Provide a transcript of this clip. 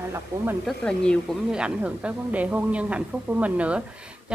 Lộc của mình rất là nhiều, cũng như ảnh hưởng tới vấn đề hôn nhân hạnh phúc của mình nữa.